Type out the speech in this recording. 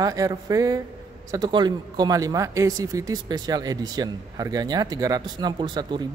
HR-V 1,5 eCVT Special Edition. Harganya 361.000.